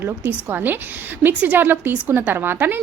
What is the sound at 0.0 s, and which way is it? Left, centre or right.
A woman's voice, right.